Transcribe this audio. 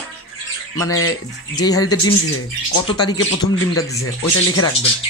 মানে যেই হাঁড়িতে ডিম দিছে কত তারিখে প্রথম ডিমটা দিছে ওইটা লিখে রাখবেন।